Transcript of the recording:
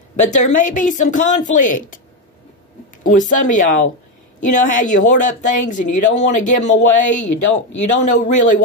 But there may be some conflict with some of y'all. You know how you hoard up things and you don't want to give them away. You don't know really